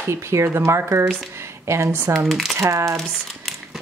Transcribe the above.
Keep here the markers and some tabs.